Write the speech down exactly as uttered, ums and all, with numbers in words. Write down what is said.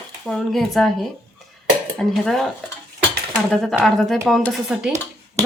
मळून घ्यायचा आहे आणि ह्याचा अर्धा ते अर्धा ते पाऊण तासासाठी.